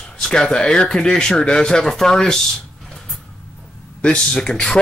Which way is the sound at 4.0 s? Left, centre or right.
Centre.